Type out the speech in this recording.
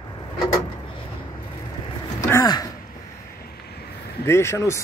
Deixa no